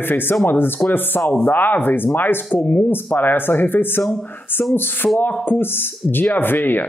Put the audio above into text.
Refeição, uma das escolhas saudáveis mais comuns para essa refeição são os flocos de aveia.